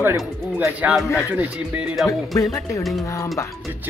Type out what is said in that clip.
Bale kukunga kyalo nakyo ne kimbeererawo. Bwe mbaddeyo ne ŋŋamba.